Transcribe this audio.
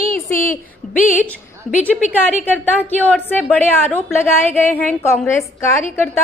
इसी बीच बीजेपी कार्यकर्ता की ओर से बड़े आरोप लगाए गए हैं कांग्रेस कार्यकर्ता।